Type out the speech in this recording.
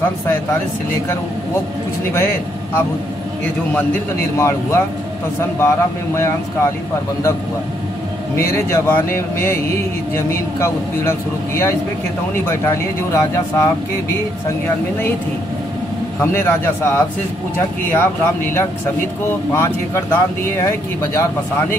सन 47 से लेकर वो कुछ नहीं भये। अब ये जो मंदिर का निर्माण हुआ तो सन 12 में मैं अंशकालीन प्रबंधक हुआ। मेरे ज़माने में ही इस ज़मीन का उत्पीड़न शुरू किया। इसमें खेतौनी बैठा लिए जो राजा साहब के भी संज्ञान में नहीं थी। हमने राजा साहब से पूछा कि आप रामलीला समिति को 5 एकड़ दान दिए हैं कि बाजार बसाने।